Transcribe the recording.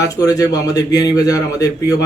কাজ করে যাব আমাদের বিয়ানীবাজার, আমাদের প্রিয়।